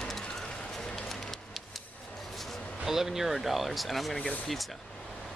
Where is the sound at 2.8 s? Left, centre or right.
Centre.